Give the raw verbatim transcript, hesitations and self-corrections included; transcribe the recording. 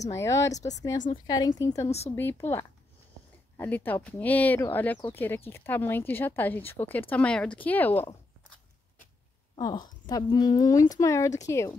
Maiores, para as crianças não ficarem tentando subir e pular. Ali tá o pinheiro, olha a coqueira aqui, que tamanho que já tá, gente. O coqueiro tá maior do que eu, ó. Ó, tá muito maior do que eu.